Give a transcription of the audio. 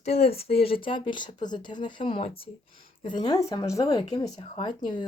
В своє життя більше позитивних емоцій. Зайнялися, можливо, якимось хатньою.